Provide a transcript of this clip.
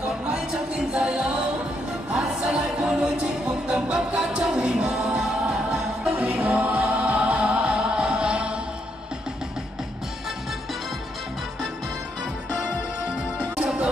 Còn mãi trong tim dài lâu, hát ra lại của núi chinh phục tầm vóc ca trong huy hoàng.